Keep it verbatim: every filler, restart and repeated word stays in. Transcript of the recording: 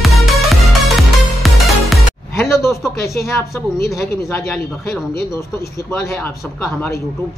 Hello दोस्तों, कैसे हैं आप सब? उम्मीद है कि मिजाज आली बखैर होंगे। दोस्तों, इस्तकबाल है आप सबका हमारे यूट्यूब।